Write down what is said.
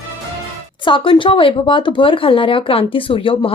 चाकणच्या वैभवात भर घालणाऱ्या क्रांतीसूर्य.